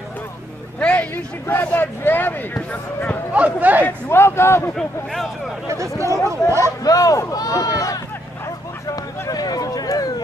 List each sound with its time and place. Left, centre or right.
0.7 s speech: left
3.3 s speech: centre
3.8 s speech: left
4.7 s speech: centre
5.7 s speech: right
6.6 s speech: left
9.3 s speech: left